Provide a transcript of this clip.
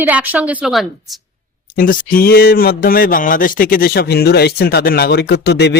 একসঙ্গে স্লোগান দিচ্ছে। কিন্তু সিএ এর মাধ্যমে বাংলাদেশ থেকে যেসব হিন্দুরা এসেছেন তাদের নাগরিকত্ব দেবে।